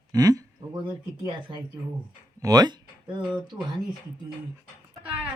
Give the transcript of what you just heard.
हं? अगोदर किती असायचे हो. होय. तर तू हानीस किती? काळ.